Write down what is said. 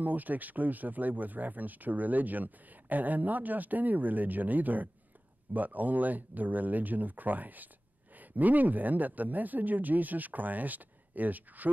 Almost exclusively with reference to religion, and not just any religion either, but only the religion of Christ. Meaning then that the message of Jesus Christ is true.